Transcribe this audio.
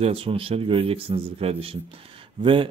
Güzel sonuçları göreceksinizdir kardeşim. Ve